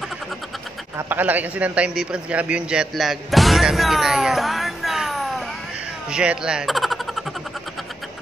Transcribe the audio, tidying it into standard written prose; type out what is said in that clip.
Napakalaki kasi ng time difference. Grabe yung jet lag. Hindi namin kinaya. Jet lag.